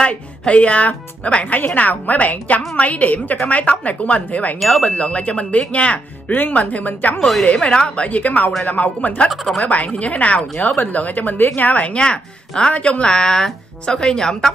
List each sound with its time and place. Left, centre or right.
0.0 s a woman's voice: left
4.6 s speech: centre
4.8 s a woman's voice: left
7.2 s speech: centre
7.4 s a woman's voice: left
9.3 s speech: centre
9.7 s a woman's voice: left; by 14.5 s centre